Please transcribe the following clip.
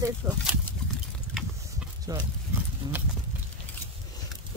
देखो। चल।